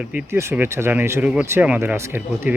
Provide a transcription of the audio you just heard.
প্রীতি ও শুভেচ্ছা জানিয়ে শুরু করছি আমাদের আজকের প্রতিবেদন।